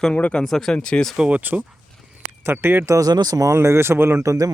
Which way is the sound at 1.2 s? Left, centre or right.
Centre.